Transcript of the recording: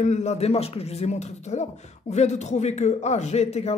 La démarche que je vous ai montrée tout à l'heure, on vient de trouver que AG est égal.